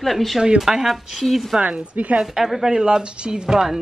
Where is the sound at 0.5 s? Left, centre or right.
Centre.